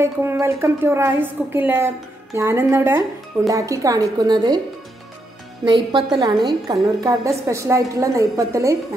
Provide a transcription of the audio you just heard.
Welcome to Rahi's cooking lab. ഞാനിന്നിവിടെ ഉണ്ടാക്കി കാണിക്കുന്നത് നെയ്പ്പത്തലാണ്. കണ്ണൂർക്കാരുടെ സ്പെഷ്യലായിട്ടുള്ള നെയ്പ്പത്തൽ.